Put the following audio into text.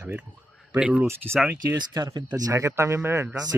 Saber, pero los que saben qué es carfentanil. ¿Sabe que también me ven?